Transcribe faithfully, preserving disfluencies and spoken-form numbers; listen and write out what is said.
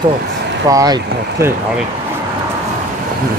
To, pa ajde, okej, ali...